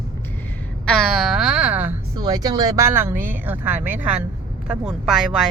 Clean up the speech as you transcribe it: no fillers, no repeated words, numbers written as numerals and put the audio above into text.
สวยจังเลยบ้านหลังนี้เออถ่ายไม่ทัน ถ้าหมุนไปไว